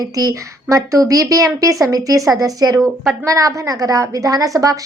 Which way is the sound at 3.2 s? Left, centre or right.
Right.